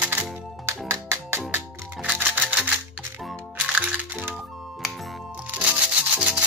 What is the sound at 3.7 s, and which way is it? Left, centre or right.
Music, right.